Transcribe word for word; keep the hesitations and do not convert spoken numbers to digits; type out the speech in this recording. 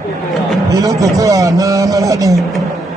Filin kokowa na Maradi.